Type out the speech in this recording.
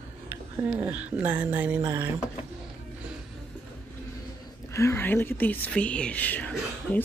$9.99. All right, look at these fish. These